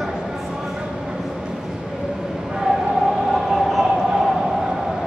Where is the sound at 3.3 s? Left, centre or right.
Centre.